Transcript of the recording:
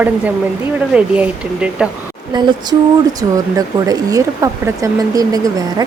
പപ്പടം ചമ്മന്തി ഇവിടെ റെഡി ആയിട്ടുണ്ട് കേട്ടോ. നല്ല ചൂട് ചോറിന്റെ കൂടെ ഈ ഒരു പപ്പട ചമ്മന്തി ഉണ്ടെങ്കിൽ വേറെ